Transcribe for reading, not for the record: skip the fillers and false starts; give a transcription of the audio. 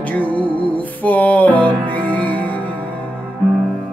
You for me.